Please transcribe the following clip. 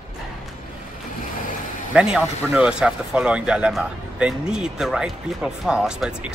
Many entrepreneurs have the following dilemma. They need the right people fast, but it's